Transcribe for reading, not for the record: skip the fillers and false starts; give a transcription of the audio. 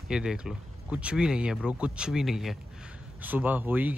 ये देख लो, कुछ भी नहीं है ब्रो, कुछ भी नहीं है। सुबह हो ही।